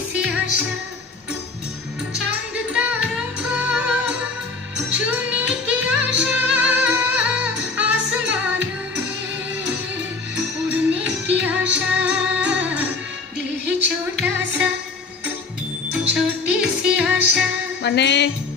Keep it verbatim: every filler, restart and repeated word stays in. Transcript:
सी आशा, चांद तारों को छूने की आशा, आसमानों में उड़ने की आशा, दिल है छोटा सा, छोटी सी आशा। ମାନେ।